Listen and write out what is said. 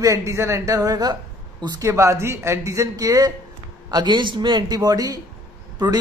भी antigen enter होएगा उसके बाद ही एंटीजन के अगेंस्ट में एंटीबॉडी।